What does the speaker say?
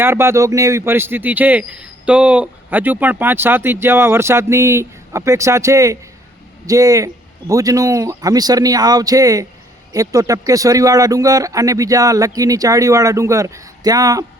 ત્યારબાદ ઓગને એવી પરિસ્થિતિ છે. તો હજુ પણ 5-7 ઇંચ જેવા વરસાદની અપેક્ષા છે. જે ભુજનું હમીરસરની આવ છે, એક તો ટપકેશ્વરીવાળા ડુંગર અને બીજા લકીની ચારડીવાળા ડુંગર, ત્યાં.